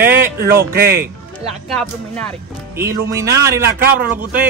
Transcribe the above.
¿Qué lo que? La cabra Luminari. Illuminari, la cabra, lo que usted.